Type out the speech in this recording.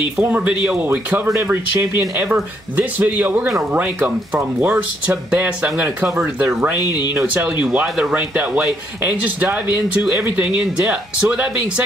The former video where we covered every champion ever. This video, we're going to rank them from worst to best. I'm going to cover their reign and, you know, tell you why they're ranked that way and just dive into everything in depth. So with that being said,